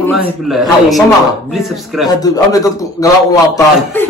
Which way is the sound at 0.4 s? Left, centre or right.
Centre.